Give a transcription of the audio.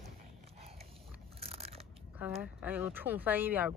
看看，哎呦，重翻一遍。